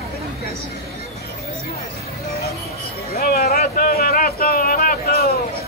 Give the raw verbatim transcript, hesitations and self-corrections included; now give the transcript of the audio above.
Barato, barato, barato.